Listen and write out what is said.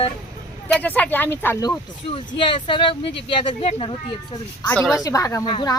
त्याच्यासाठी आम्ही चाललो होतो. शूज हे सगळं, म्हणजे बॅगच भेटणार होती एक सगळी. आदिवासी भागामधून.